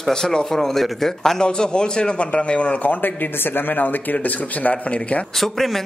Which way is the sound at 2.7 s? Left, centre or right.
Left.